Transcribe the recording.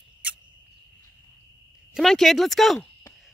Come on, kid, let's go.